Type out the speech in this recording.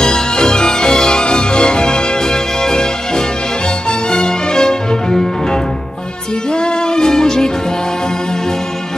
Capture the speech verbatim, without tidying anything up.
A cigány muzsikán.